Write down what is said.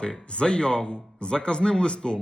Заяву з заказним листом.